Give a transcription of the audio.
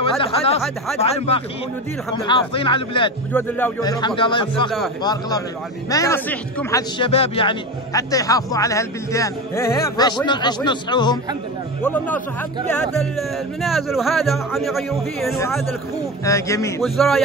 ولا خلاص؟ حد موجودين الحمد لله، محافظين على البلاد بجود الله وجود الحمد لله. يوفقكم، بارك الله فيكم. ما هي نصيحتكم حق الشباب يعني حتى يحافظوا على هالبلدان؟ إيه، إيش نصحوهم؟ الحمد لله. والله الناس حق هذا المنازل وهذا عم يغيروا فيه وهذا الكفوف. جميل. والزرايا.